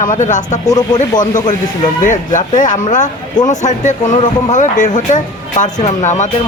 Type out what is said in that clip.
আমাদের রাস্তা পুরোপুরি বন্ধ করে দিয়েছিল, যাতে আমরা কোনো সাইড দিয়ে কোনো রকমভাবে বের হতে পারছিলাম না। আমাদের।